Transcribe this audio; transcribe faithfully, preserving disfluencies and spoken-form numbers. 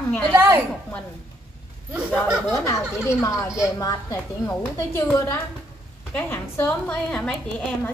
Ngày một mình. Rồi bữa nào chị đi mò về mệt là chị ngủ tới trưa đó. Cái hàng xóm ấy, mấy chị em ở.